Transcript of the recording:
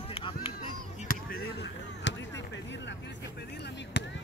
Abrirte y pedirla. Abrirte y pedirla. Tienes que pedirla, mijo.